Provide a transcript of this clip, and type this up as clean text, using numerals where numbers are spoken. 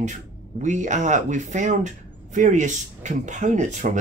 We've found various components from